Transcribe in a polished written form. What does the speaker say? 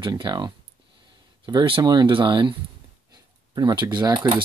Jinko. So very similar in design, pretty much exactly the